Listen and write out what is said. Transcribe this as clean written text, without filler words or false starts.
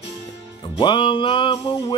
And while I'm away.